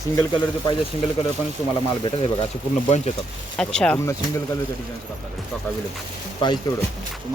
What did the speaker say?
Single colour जे पाहिजे, single colour पण तुम्हाला माल भेटेल. हे बघा, असे पूर्ण बंच येतात. पूर्ण सिंगल कलरचे डिझाईन्स आहेत आपल्याकडे स्टॉक अवेलेबल पाहिजे तेवढं.